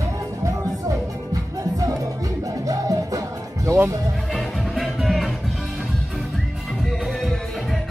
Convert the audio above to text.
Go on.